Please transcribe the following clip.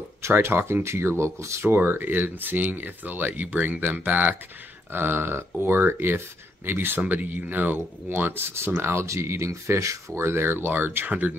Try talking to your local store and seeing if they'll let you bring them back, or if maybe somebody you know wants some algae-eating fish for their large 100.